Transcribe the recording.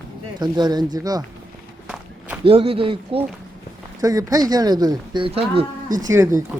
네. 전자레인지가 여기도 있고 저기 펜션에도 저기 2층에도 있고.